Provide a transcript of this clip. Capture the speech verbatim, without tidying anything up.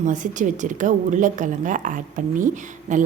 மசிச்சு வச்சுருக்க உருளைக்கிழங்க ஆட் பண்ணி நல்லா.